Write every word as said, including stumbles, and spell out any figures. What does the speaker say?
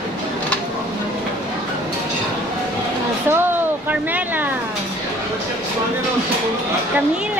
Uh, so, Carmela. Camila.